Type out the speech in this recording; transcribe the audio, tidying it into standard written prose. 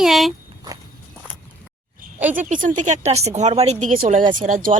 হ্যাঁ, এই যে পিছন থেকে একটা আসছে, ঘর বাড়ির দিকে চলে গেছে। এরা জল।